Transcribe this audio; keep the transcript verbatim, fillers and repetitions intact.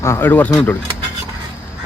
ആ, ഇവിടെ കുറച്ചും ഇട്ടോളി.